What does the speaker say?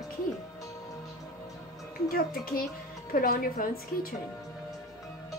Key. You can tuck the key, put on your phone's keychain.